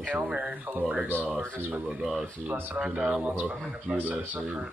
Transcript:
Hail Mary, full of grace, the Lord is with thee. Blessed art thou amongst women, and blessed is the fruit